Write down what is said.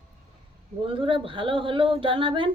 বন্ধুরা, ভালো হলেও জানাবেন।